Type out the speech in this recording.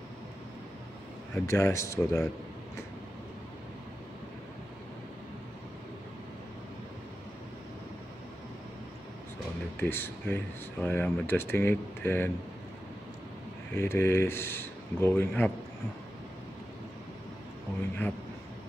Adjust so that so like this. Okay, so I am adjusting it and it is going up, going up.